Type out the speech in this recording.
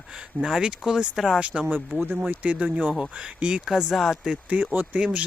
Навіть коли страшно, ми будемо йти до нього і казати: ти отим.